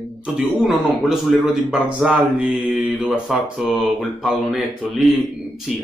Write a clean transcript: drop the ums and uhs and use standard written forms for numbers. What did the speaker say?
Oddio, uno no, quello sull'errore di Barzagli dove ha fatto quel pallonetto lì, sì,